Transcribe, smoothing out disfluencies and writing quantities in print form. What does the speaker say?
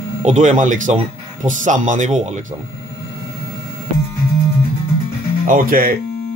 Och då är man liksom på samma nivå liksom. Okej.